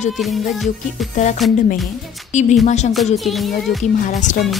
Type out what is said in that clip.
ज्योतिर्लिंग जो कि उत्तराखंड में है। श्री भीमाशंकर ज्योतिर्लिंग जो कि महाराष्ट्र में।